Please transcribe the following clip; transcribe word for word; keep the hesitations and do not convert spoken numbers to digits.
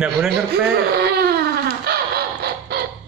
Nggak boleh ngerti.